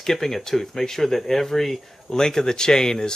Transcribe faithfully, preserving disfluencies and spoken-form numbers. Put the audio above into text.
Skipping a tooth. Make sure that every link of the chain is